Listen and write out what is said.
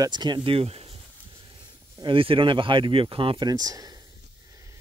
Vets can't do. Or at least they don't have a high degree of confidence.